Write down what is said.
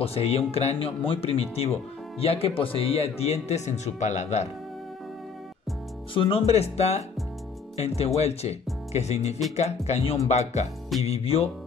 Poseía un cráneo muy primitivo, ya que poseía dientes en su paladar. Su nombre está en tehuelche, que significa cañón vaca, y vivió